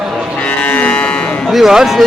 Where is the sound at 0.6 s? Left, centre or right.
Left.